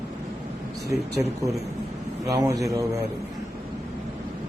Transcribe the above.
శ్రీ చెరుకూరి రామోజీరావు గారి.